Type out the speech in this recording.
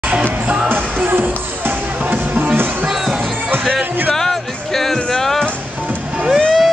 Take that in Canada.